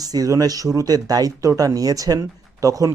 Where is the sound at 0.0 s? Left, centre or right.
Right.